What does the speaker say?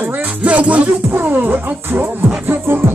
Now where you from? Where I'm from? I come from the